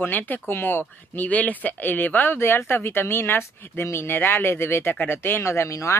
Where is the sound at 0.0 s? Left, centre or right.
Left.